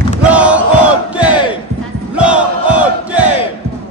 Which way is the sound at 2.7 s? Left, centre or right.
Centre.